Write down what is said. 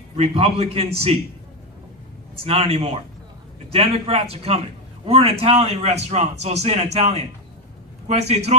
Republican seat. It's not anymore. The Democrats are coming. We're an Italian restaurant, so I'll say in Italian. Questi.